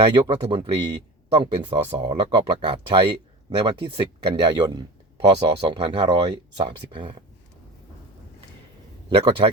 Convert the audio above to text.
นายกรัฐมนตรีต้องเป็นสสแล้วก็ประกาศใช้ในวันที่ 10 กันยายน พ.ศ. 2535 แล้วก็ใช้